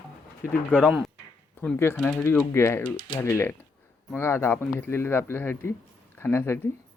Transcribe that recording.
किती गरम ठुणके खाण्यासाठी योग्य आहे झालेले आहेत. मग आता आपण घेतलेले आहेत आपल्यासाठी खाण्यासाठी.